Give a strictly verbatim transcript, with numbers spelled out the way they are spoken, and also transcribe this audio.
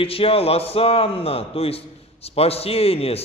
Кричал «Осанна», то есть спасение.